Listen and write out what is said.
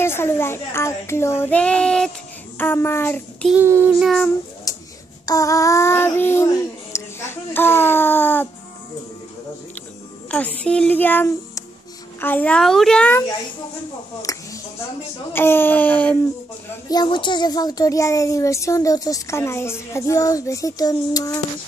Quiero saludar a Claudette, a Martina, a Abby, a Silvia, a Laura y a muchos de Factoría de Diversión de otros canales. Adiós, besitos.